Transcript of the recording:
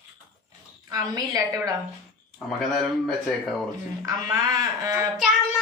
അമ്മയില്ലാട്ടോ ഇവിടെ. നമുക്കെന്തായാലും വെച്ചേക്കാം കുറച്ച്. അമ്മ.